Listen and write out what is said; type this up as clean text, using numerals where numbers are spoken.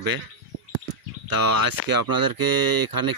তো আজকে আপনাদেরকে এখানে।